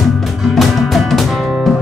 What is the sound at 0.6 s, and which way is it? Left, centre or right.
Music, centre.